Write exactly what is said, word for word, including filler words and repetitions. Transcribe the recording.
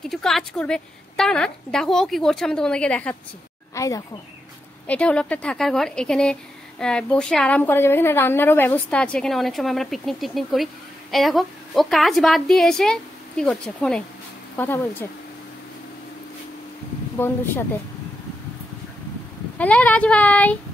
কিছু কাজ করবে, তা না। দেখো ও কি করছে, আমি তোমাদেরকে দেখাচ্ছি। এই দেখো, এটা হলো একটা থাকার ঘর, এখানে বসে আরাম করা যাবে, এখানে রান্নারও ব্যবস্থা আছে, এখানে অনেক সময় আমরা পিকনিক টিকনিক করি। এই দেখো ও কাজ বাদ দিয়ে এসে কি করছে, ফোনে কথা বলছে বন্ধুর সাথে। হ্যালো রাজ ভাই।